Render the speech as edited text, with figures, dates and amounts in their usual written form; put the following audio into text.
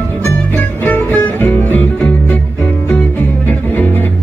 (no speech)